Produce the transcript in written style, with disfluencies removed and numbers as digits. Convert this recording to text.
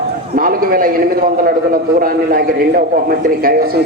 4800 అడుగుల దూరాన్ని లాగి రెండవ బహుమతిని కైవసం.